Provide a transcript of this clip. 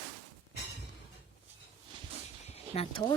Na to,